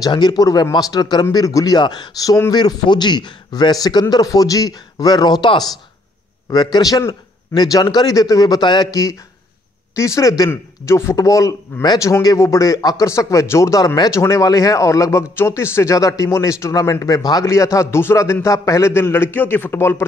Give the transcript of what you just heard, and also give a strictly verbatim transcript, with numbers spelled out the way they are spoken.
जहांगीरपुर व मास्टर करमवीर गुलिया, सोमवीर फौजी व सिकंदर फौजी व रोहतास व कृष्ण ने जानकारी देते हुए बताया कि तीसरे दिन जो फुटबॉल मैच होंगे वो बड़े आकर्षक व जोरदार मैच होने वाले हैं और लगभग चौंतीस से ज़्यादा टीमों ने इस टूर्नामेंट में भाग लिया था। दूसरा दिन था, पहले दिन लड़कियों की फुटबॉल।